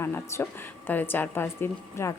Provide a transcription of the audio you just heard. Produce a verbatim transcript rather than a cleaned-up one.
বানাচ্ছ তাহলে চার পাঁচ দিন রাখ।